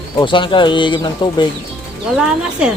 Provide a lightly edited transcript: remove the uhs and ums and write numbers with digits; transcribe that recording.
O, saan kayo iigib ng tubig? Wala na, sir.